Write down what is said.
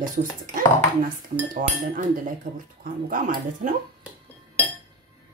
ለ3 ቀን እናስቀምጠዋለን አንድ ላይ ከብርቱካኑ ጋር ማለት ነው።